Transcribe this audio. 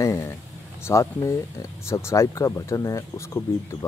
हैं, साथ में सब्सक्राइब का बटन है, उसको भी दबा।